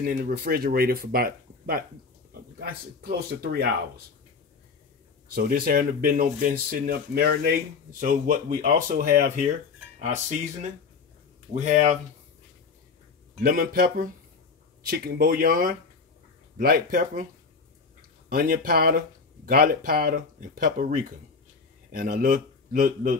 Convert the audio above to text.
In the refrigerator for about close to 3 hours. So this hasn't been sitting up marinating. So what we also have here, our seasoning. We have lemon pepper, chicken bouillon, black pepper, onion powder, garlic powder, and paprika, and a little.